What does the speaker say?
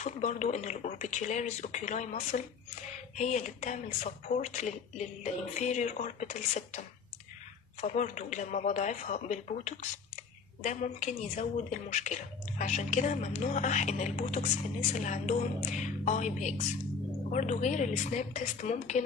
المفروض برضو ان ال orbicularis oculi muscle هي اللي بتعمل support لل inferior orbital septum، فبرضو لما بضعفها بالبوتوكس ده ممكن يزود المشكلة، فعشان كده ممنوع احقن البوتوكس في الناس اللي عندهم eye bags. برضو غير ال snap test ممكن.